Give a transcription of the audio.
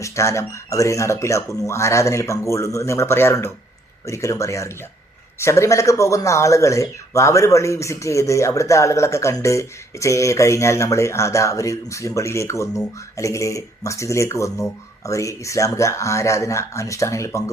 അനുഷ്ഠാനം അവർ നടപ്പിലാക്കുന്നു, ആരാധനയിൽ പങ്കുകൊള്ളുന്നു എന്ന് നമ്മൾ പറയാറുണ്ടോ? ഒരിക്കലും പറയാറില്ല. ശബരിമലക്ക് പോകുന്ന ആളുകൾ വാവര് പള്ളി വിസിറ്റ് ചെയ്ത് അവിടുത്തെ ആളുകളൊക്കെ കണ്ട് കഴിഞ്ഞാൽ നമ്മൾ അതാ അവർ മുസ്ലിം പള്ളിയിലേക്ക് വന്നു, അല്ലെങ്കിൽ മസ്ജിദിലേക്ക് വന്നു, അവർ ഇസ്ലാമിക ആരാധന അനുഷ്ഠാനങ്ങളിൽ.